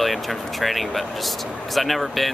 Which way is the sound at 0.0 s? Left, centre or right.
Centre.